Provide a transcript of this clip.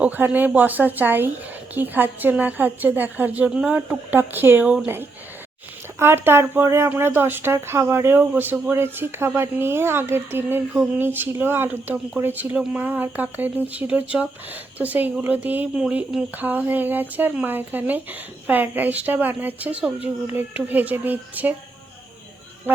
ওখানে বসা চাই, কি খাচ্ছে না খাচ্ছে দেখার জন্য, টুকটাক খেয়েও নেয়। আর তারপরে আমরা 10টার খাবারেও বসে পড়েছি খাবার নিয়ে। আগের দিনের ঘুগনি ছিল, আলুর দম করেছিল মা, আর কাকানি ছিল চপ, তো সেইগুলো দিয়েই মুড়ি খাওয়া হয়ে গেছে। আর মা এখানে ফ্রায়েড রাইসটা বানাচ্ছে, সবজিগুলো একটু ভেজে নিচ্ছে।